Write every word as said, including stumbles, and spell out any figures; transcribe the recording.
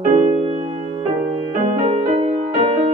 (no speech)